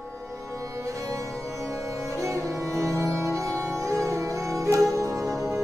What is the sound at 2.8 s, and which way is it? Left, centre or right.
Music, right.